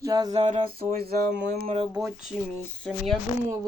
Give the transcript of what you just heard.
Я зараз ось за моїм робочим місцем. Я думаю, ви